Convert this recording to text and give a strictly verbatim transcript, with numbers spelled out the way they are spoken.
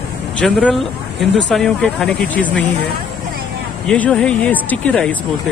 General हिंदुस्तानियों के खाने की चीज़ नहीं है। ये जो है ये स्टिकी राइस बोलते हैं।